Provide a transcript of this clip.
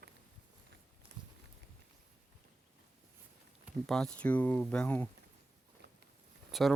પાછું ભેહું.